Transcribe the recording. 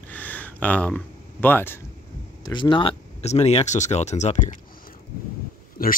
But there's not as many exoskeletons up here. There's